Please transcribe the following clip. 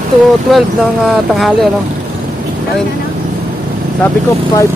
To 12 ng tanghali, ano? Sabi ko 5.